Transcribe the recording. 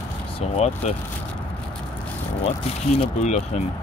So, warte. Warte, China-Böllerchen.